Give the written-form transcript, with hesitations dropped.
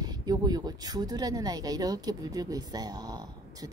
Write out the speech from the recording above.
요거 주두라는 아이가 이렇게 물들고 있어요. 주두.